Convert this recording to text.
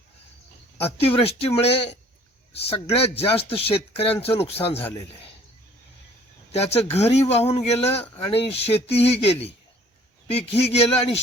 अतिवृष्टीमुळे सगळ्यात जास्त शेतकऱ्यांचं नुकसान झालेलं आहे. त्याचं घरही वाहून गेलं आणि शेतीही गेली, पीकही गेलं आणि.